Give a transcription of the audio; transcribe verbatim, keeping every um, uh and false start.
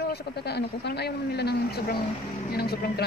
Sa pagkakaano ko, parang ayaw naman nila ng sobrang, yun ang sobrang dry.